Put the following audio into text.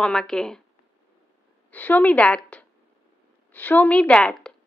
আমাকে। Show me that. Show me that.